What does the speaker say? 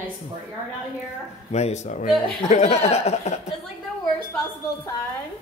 Nice courtyard out here. Might start raining. It's like the worst possible time.